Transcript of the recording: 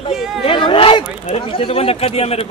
अरे पीछे से कौन धक्का दिया मेरे को?